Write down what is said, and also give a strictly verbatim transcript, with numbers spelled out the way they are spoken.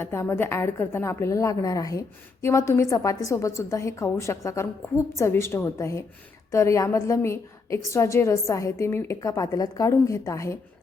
त्यामध्ये ॲड करताना आपल्याला लागणार आहे किंवा तुम्ही चपातीसोबतसुद्धा हे खाऊ शकता, कारण खूप चविष्ट होत आहे. तर यामधलं मी एक्स्ट्रा जे रस आहे ते मी एका पातेल्यात काढून घेत आहे.